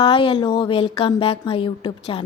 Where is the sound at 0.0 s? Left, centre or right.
Left.